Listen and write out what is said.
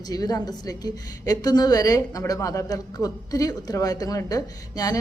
ജീവിത അന്തസ്സിലേക്ക് എത്തുന്നത് വരെ നമ്മുടെ മാതാപിതാക്കൾക്ക് ഒത്തിരി ഉത്തരവാദിത്തങ്ങളുണ്ട്. ഞാൻ